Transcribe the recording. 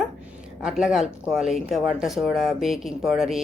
అట్లా కలుపుకోవాలి. ఇంకా వంట soda, baking powder.